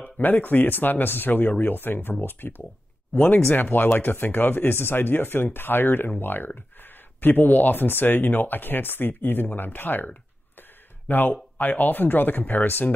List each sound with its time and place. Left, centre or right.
0.0 s speech: left